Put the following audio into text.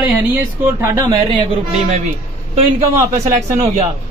है नहीं, ये स्कोर ठाडा मार रहे हैं ग्रुप डी में भी, तो इनका वहां पे सिलेक्शन हो गया।